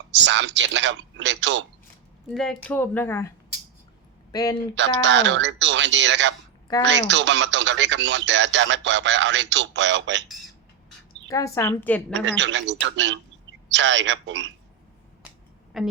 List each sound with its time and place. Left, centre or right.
0.1 s speech: right
2.3 s speech: centre
4.7 s speech: right
11.3 s speech: centre
12.1 s speech: right
15.7 s a woman's voice: centre